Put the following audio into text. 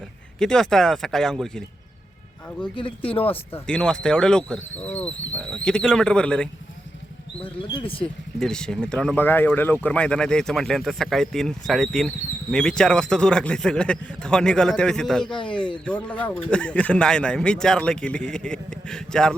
किती वाजता सकाळी आंघोळ केली? आंघोळ केली की 3 वाजता. 3 वाजता, एवढ्या लवकर? हो. बरं. किती किलोमीटर भरले रे? भरलं 150. 150. मित्रांनो बघा, एवढ्या लवकर मैदानात यायचं म्हटल्यानंतर सकाळी 3, 3:30, मे बी 4 वाजता उरकले सगळे, तेव्हा निघालो त्यावेळेस इथं. तुम्ही काय 2ला आंघोळ केली? नाही नाही, मी 4ला केली, 4.